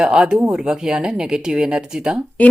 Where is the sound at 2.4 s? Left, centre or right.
Left.